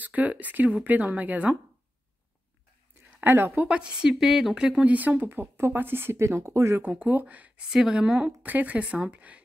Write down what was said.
Ce qu'il vous plaît dans le magasin. Alors pour participer, donc les conditions pour participer donc au jeu concours, c'est vraiment très très simple.